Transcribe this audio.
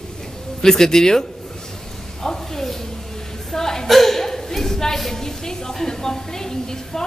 Please continue. Okay. So, and please write the details of the complaint in this form.